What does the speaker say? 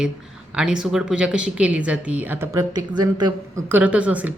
आणि सुगड पूजा कशी केली जाते, आता प्रत्येकजण तर करतच असेल.